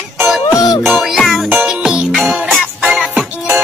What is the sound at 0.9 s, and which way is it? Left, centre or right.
Music, centre.